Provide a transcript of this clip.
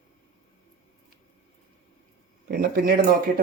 പിന്നീട് നോക്കിയിട്ട്.